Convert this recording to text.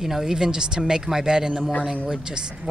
Even just to make my bed in the morning would just